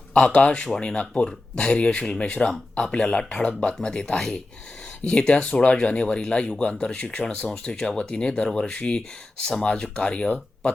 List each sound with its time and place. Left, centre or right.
0.1 s speech: left